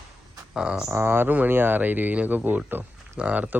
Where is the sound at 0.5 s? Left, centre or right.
Centre.